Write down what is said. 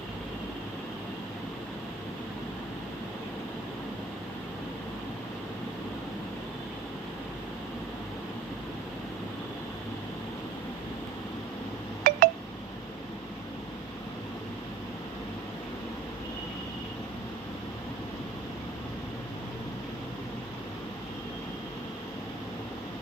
(no speech)